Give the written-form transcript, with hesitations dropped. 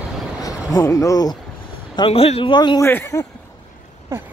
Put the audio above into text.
Oh no, I'm going the wrong way.